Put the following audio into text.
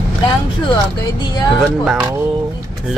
Đang sửa cái đĩa. Vân báo.